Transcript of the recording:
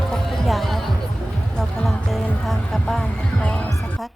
ครบทุกอย่างแล้ว เรากำลังจะเดินทางกลับบ้านค่ะก็สักพัก